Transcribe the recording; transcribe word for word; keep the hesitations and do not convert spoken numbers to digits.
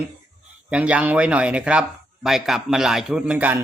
ยังยังไว้หน่อยนะครับ ใบกลับมันหลายชุดเหมือนกัน